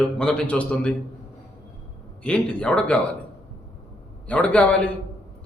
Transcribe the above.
మొదటి నుంచి వస్తుంది. ఏంటిది? ఎవడికి కావాలి? ఎవడికి కావాలి?